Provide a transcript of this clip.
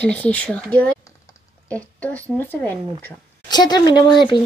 Elegí yo. Estos no se ven mucho. Ya terminamos de pintar.